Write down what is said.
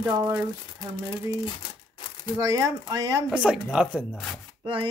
Dollars per movie. Because I am That's like nothing though. But I